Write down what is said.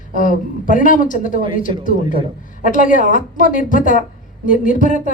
పరిణామం చెందడం అనేది చెప్తూ ఉంటాడు. అట్లాగే ఆత్మ నిర్భరత.